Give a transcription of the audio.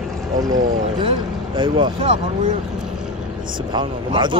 الله. أيوه. سافر وياك. سبحان الله. معذور.